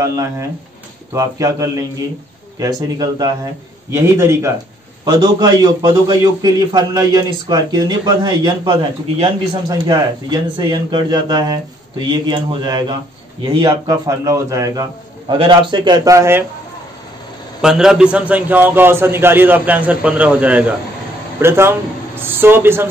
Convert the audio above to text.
निकालना है तो आप क्या कर लेंगे, कैसे निकलता है, यही तरीका। पदों का योग, पदों का योग के लिए formula N square, कितने पद हैं, यन पद हैं, क्योंकि यन विषम संख्या है तो यन से यन कट जाता है तो ये यन हो जाएगा, यही आपका फार्मूला हो जाएगा। अगर आपसे कहता है 15 विषम संख्याओं का औसत निकालिए तो आपका आंसर 15 हो जाएगा। प्रथम 100 विषम।